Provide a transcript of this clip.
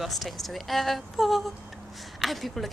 Bus take us to the airport. And people look.